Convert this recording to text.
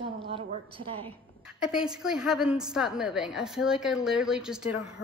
Done a lot of work today. I basically haven't stopped moving. I feel like I literally just did a